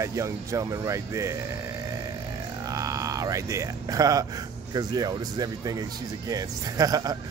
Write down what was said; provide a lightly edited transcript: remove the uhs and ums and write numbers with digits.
Young gentleman right there. Right there. Because, yo, this is everything that she's against.